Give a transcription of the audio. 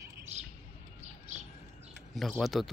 Nrog kuv ob tug.